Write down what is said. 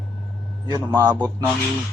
Yun, umaabot ng